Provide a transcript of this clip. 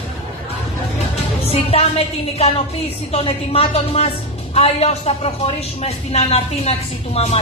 Ζητάμε την ικανοποίηση των αιτημάτων μας, αλλιώς θα προχωρήσουμε στην ανατίναξη του.